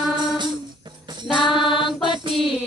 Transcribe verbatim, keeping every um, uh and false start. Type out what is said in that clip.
Nang pati.